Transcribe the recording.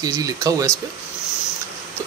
kg लिखा हुआ है इस पर। तो।